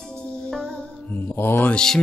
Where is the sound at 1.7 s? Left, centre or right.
Centre.